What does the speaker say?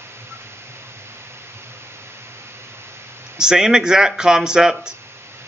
Same exact concept.